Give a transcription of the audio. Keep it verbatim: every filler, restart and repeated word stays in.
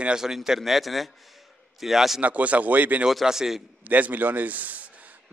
Generação de internet, né? Te hace uma coisa ruim e vem outro hace dez milhões.